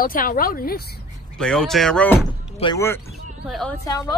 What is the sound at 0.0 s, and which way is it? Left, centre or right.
Speech, left.